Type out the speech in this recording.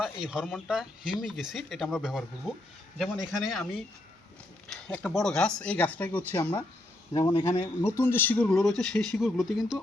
এই হরমোনটা humic acid, এটা আমরা ব্যবহার করব। যেমন এখানে আমি একটা বড় গাছ, এই গাছটাকে হচ্ছে আমরা যেমন এখানে নতুন যে শিকড়গুলো রয়েছে সেই শিকড়গুলোতে কিন্তু